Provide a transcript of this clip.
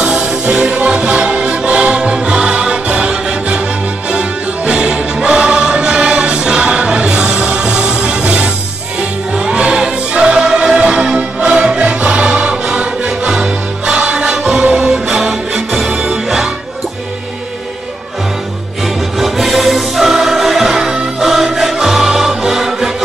Perjuangkan bangun negeri untuk Indonesia Raya. Indonesia Raya, merdeka, merdeka, tanahku negeriku yang ku cinta. Indonesia Raya, merdeka, merdeka.